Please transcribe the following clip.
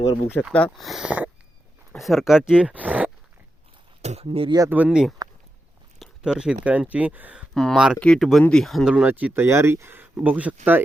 वर बघू शकता, सरकारची निर्यात बंदी तर शेतकऱ्यांची मार्केट बंदी आंदोलनाची तयारी बघू शकता.